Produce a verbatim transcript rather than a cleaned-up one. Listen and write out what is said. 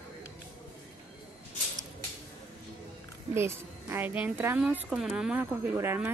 Listo, ahí ya entramos. Como no vamos a configurar más.